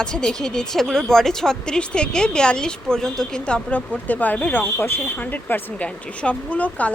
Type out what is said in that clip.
আছে, দেখিয়ে দিচ্ছি। এগুলোর বডি 36 থেকে 42 পর্যন্ত কিন্তু আপনারা পড়তে পারবে, রং কষের 100% গ্যারান্টি। সবগুলো কালার।